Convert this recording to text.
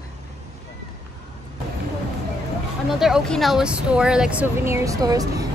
Another Okinawa store, like souvenir stores.